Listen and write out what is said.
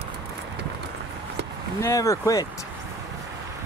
Never quit.